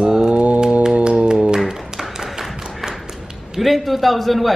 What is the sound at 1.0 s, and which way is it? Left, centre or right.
Music, right.